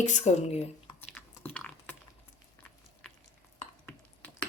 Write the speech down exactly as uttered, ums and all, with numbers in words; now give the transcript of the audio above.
Mix करून घेऊया.